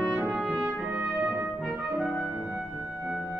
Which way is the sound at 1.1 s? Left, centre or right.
Centre.